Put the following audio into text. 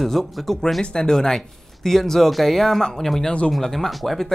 Sử dụng cái cục Range Extender này. Thì hiện giờ cái mạng của nhà mình đang dùng là cái mạng của FPT.